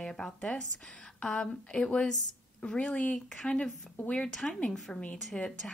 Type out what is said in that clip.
About this. It was really kind of weird timing for me to